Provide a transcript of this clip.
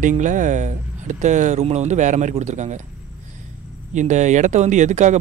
பில்டிங்கில் அடுத்த ரூமில் வந்து வேறு மாதிரி கொடுத்துருக்காங்க. இந்த இடத்த வந்து எதுக்காக